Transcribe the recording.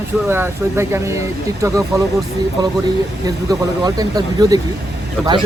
শহীদ ভাইকে আমি টিকটকে ফলো করছি, ফলো করি, ফেসবুকে ফলো করি, অল টাইম তার ভিডিও দেখি। তো ভাইয়ের।